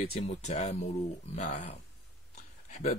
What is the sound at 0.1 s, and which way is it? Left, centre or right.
Speech, left.